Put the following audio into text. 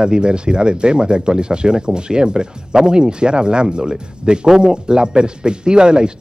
Diversidad de temas, de actualizaciones como siempre. Vamos a iniciar hablándole de cómo la perspectiva de la historia.